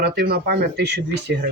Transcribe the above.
Оперативна пам'ять 1200 гривень.